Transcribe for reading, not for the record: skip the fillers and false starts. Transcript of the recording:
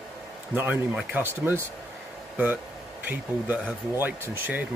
Not only my customers, but people that have liked and shared